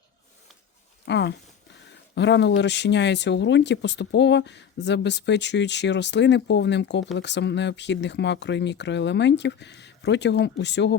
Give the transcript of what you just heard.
Гранули розчиняються у ґрунті, поступово забезпечуючи рослини повним комплексом необхідних макро- і мікроелементів протягом усього.